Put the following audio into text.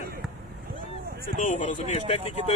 Це довго, розумієш, техніки то.